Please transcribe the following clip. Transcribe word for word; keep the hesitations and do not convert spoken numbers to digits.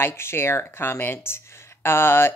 Like, share, comment. Uh,